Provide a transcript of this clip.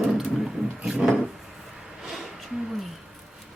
충분히.